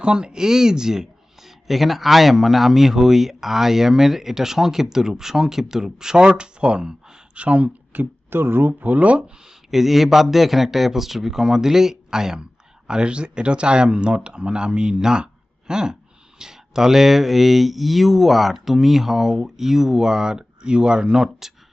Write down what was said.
এখন এই যে এখানে I am মানে আমি হই, I am এর এটা সংক্ষিপ্ত রূপ, সংক্ষিপ্ত রূপ, শর্ট ফর্ম, সংক্ষিপ্ত রূপ হলো এই যে এ বাদ দিয়ে এখানে একটা অ্যাপোস্ট্রফি কমা দিলেই I am. আর এটা হচ্ছে I am not মানে আমি না। হ্যাঁ, তাহলে এই ইউ আর তুমি হও, you are, you are not.